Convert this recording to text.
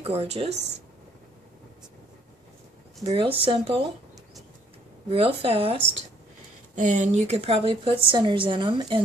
Gorgeous. Real simple, real fast, and you could probably put centers in them and